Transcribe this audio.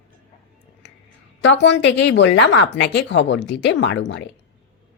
তখন থেকেই বললাম আপনাকে খবর দিতে মারুমারে।